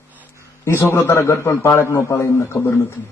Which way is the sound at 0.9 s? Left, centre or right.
Left.